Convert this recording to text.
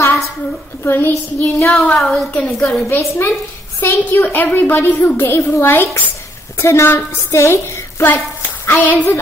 Last Bernice, you know I was gonna go to the basement. Thank you everybody who gave likes to not stay, but I ended.